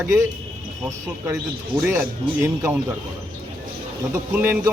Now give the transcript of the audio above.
আগে ধর্ষককারীদের ধরে এনকাউন্টার করা, যতক্ষণ এনকাউন্টার।